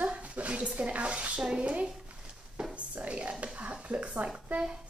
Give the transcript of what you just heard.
Let me just get it out to show you. So yeah, the pack looks like this.